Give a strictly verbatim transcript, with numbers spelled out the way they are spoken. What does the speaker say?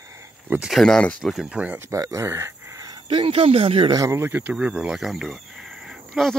With the caninus looking prints back there. Didn't come down here to have a look at the river like I'm doing. But I thought